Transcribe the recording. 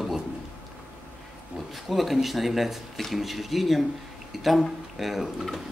Свободные. Вот. Школа, конечно, является таким учреждением, и там